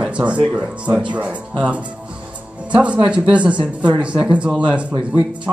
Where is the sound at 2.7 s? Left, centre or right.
Centre.